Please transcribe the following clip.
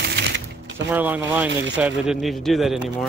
Somewhere along the line, they decided they didn't need to do that anymore.